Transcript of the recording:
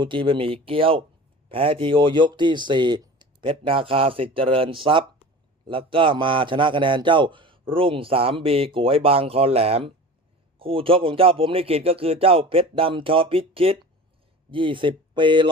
จีบะหมี่เกี๊ยว แพ้ทีโอยกที่ 4 เพชรนาคาสิทธิ์เจริญทรัพย์ แล้วก็มาชนะคะแนนเจ้ารุ่ง 3B ก๋วยบางคอแหลม คู่ชกของเจ้าพรหมลิขิตก็คือเจ้าเพชรดำชอพิชิต 20 ปี